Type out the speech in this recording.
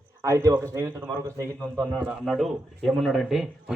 అయితే ఒక స్నేహితుడు మరొక స్నేహితునితో అన్నాడు, ఏమన్నాడంటే,